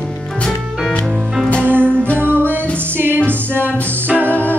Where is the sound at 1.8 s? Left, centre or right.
Left.